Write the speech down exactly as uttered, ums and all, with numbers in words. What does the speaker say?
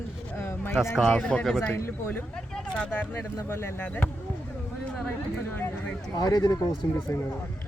ആ scarf ഒക്കെ പറ്റി. ഡിസൈനിൽ പോലും സാധാരണ ഇടുന്ന പോലെ അല്ലാതെ ഒരു വെറൈറ്റി വെറൈറ്റി. ആരാ ഇതിന്റെ കോസ്റ്റ്യൂം ഡിസൈനർ?